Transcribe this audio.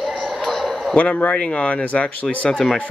What I'm writing on is actually something my